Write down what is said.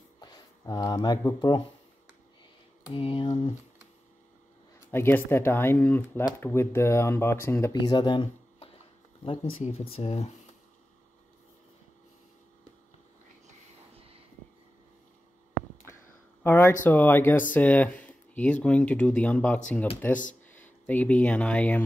MacBook Pro. And I guess that I'm left with the unboxing the pizza then. Let me see if it's a... Alright, so I guess he is going to do the unboxing of this baby, and I am